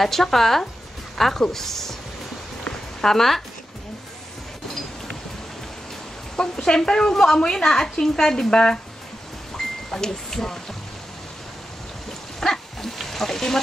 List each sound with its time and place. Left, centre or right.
0.0 s a woman's voice: centre
3.0 s a woman's voice: centre
6.3 s a woman's voice: centre
9.8 s speech: centre
12.4 s dog: centre